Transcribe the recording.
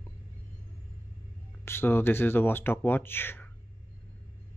So this is the Vostok watch.